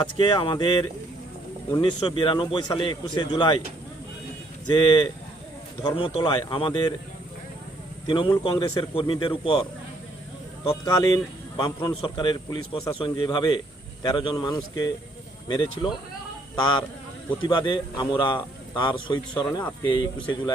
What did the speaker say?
আজকে আমাদের 1992 সালে 21শে জুলাই যে ধর্মতলায় আমাদের তৃণমূল কংগ্রেসের কর্মীদের উপর তৎকালীন বামফ্রন্ট সরকারের পুলিশ প্রশাসন যেভাবে 13 জন মানুষকে মেরেছিল, তার প্রতিবাদে আমরা তার শহীদ স্মরণে আজকে 21শে জুলাই।